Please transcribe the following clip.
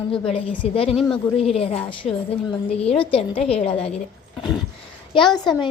ಬೆಳಗಿಸಿದರೆ ನಿಮ್ಮ ಗುರು ಹಿರಿಯರ ಆಶೀರ್ವಾದ ನಿಮ್ಮೊಂದಿಗೆ ಇರುತ್ತೆ ಅಂತ ಹೇಳಲಾಗಿದೆ. ಯಾವ ಸಮಯ?